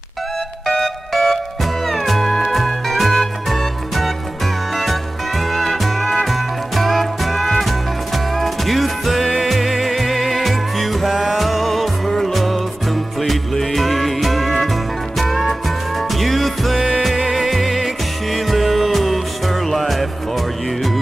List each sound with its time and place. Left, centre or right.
0.8 s music: centre